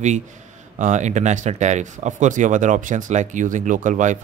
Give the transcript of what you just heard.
international tariff. Of course, you have other options like using local Wi-Fi.